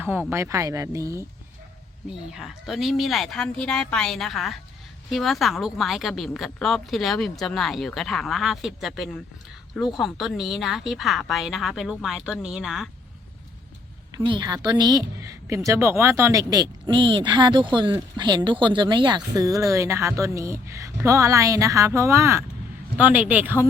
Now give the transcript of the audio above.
หอกใบไผ่แบบนี้ นี่ค่ะต้นนี้มีหลายท่านที่ได้ไปนะคะ ที่ว่าสั่งลูกไม้กับบิ่มกับรอบที่แล้วบิ่มจำหน่ายอยู่กระถางละ50จะเป็นลูกของต้นนี้นะ ที่ผ่าไปนะคะ เป็นลูกไม้ต้นนี้นะ นี่ค่ะต้นนี้บิ่มจะบอกว่าตอนเด็กๆ นี่ถ้าทุกคนเห็นทุกคนจะไม่อยากซื้อเลยนะคะต้นนี้ เพราะอะไรนะคะ เพราะว่าตอนเด็กๆเขา